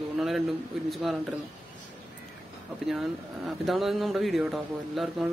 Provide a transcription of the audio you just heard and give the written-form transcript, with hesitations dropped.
അതുകൊണ്ടാണ് രണ്ടും ഒരുമിച്ച് മാറാണ്ടിരുന്നത്. അപ്പോൾ ഇതാണ് നമ്മുടെ വീഡിയോ കേട്ടോ. അപ്പോൾ എല്ലാവർക്കും.